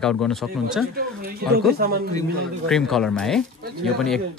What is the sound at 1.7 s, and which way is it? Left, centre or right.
Speech, right.